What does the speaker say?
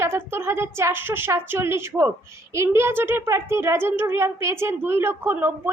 77,447 vote. India জোটের প্রার্থী রাজেন্দ্র রিয়াং পেয়েছেন 2,90,000।